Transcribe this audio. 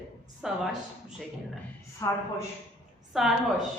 Savaş bu şekilde. Sarhoş. Sarhoş.